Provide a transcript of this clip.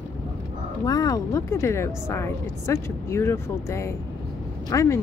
Wow, look at it outside. It's such a beautiful day. I'm